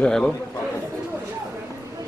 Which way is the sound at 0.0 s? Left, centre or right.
Centre.